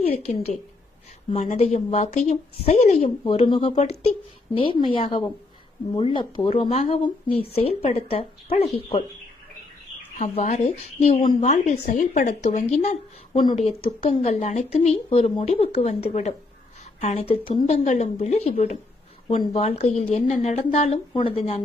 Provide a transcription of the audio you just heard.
இருக்கின்றேன். மனதையும் வாக்கையும் செயலையும் ஒருமுகப்படுத்தி நேர்மையாகவும் உள்ளபூர்வமாகவும் நீ செயல்படுத்த பழகிக்கொள். அவ்வாறு நீ உன் வாழ்வில் செயல்பட துவங்கினால் உன்னுடைய துக்கங்கள் அனைத்துமே ஒரு முடிவுக்கு வந்துவிடும். அனைத்து துன்பங்களும் விலகிவிடும். உன் வாழ்க்கையில் என்ன நடந்தாலும் உனது நான்.